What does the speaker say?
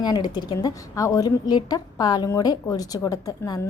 ഞാൻ എടുത്തിരിക്കുന്നത്. ആ 1 ലിറ്റർ പാലും കൂടി ഒഴിച്ചു കൊടുത്ത് നന്നായി.